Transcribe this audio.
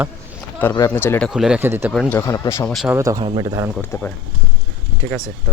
তারপরে আপনি চাইলে এটা খুলে রেখে দিতে পারেন, যখন আপনার সমস্যা হবে তখন আপনি এটা ধারণ করতে পারেন, ঠিক আছে। তো।